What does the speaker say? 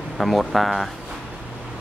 Và một.